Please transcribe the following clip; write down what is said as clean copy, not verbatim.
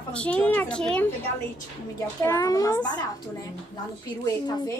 Tinha aqui. Pegar leite pro Miguel, porque lá tava mais barato, né? Lá no Pirueta, tá vendo?